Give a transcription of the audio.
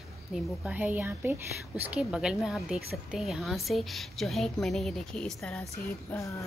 नींबू का है यहाँ पे। उसके बगल में आप देख सकते हैं यहाँ से जो है एक मैंने ये देखिए इस तरह से।